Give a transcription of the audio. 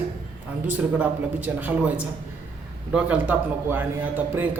आणि दुसरीकडं आपला बिचाना हलवायचा, डोक्याला ताप नको. आणि आता प्रियंका.